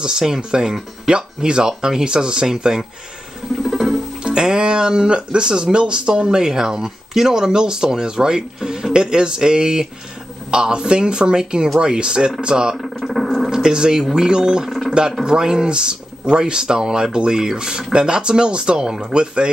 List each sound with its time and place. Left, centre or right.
0.0 s speech: centre
3.7 s music: centre
4.2 s speech: right
12.7 s a sound: centre
13.5 s speech: centre
14.9 s a sound: centre
15.2 s speech: centre